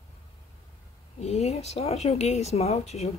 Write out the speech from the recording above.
E só joguei esmalte,